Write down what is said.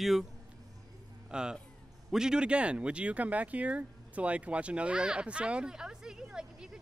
Would you do it again? Would you come back here to like watch another episode? Actually, I was thinking like if you could.